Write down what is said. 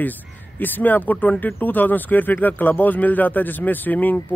इसमें आपको 22,000 square feet का क्लब हाउस मिल जाता है, जिसमें स्विमिंग।